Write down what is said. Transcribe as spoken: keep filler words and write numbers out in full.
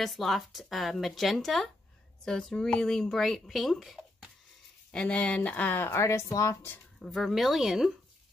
Artist Loft uh, Magenta, so it's really bright pink. And then uh, Artist Loft Vermilion.